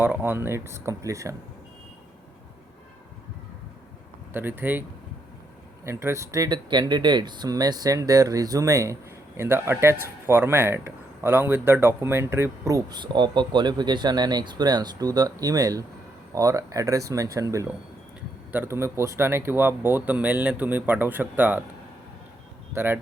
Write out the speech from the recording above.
On its completion. तर इथे interested candidates may send their resume in the attached format along with the documentary proofs of a qualification and experience to the email or address mentioned below. तर तुम्ही पोस्टाने किंवा both मेलने तुम्ही पाठवू शकतात. तर.